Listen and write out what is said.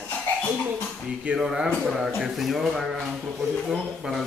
Y quiero orar para que el Señor haga un propósito para el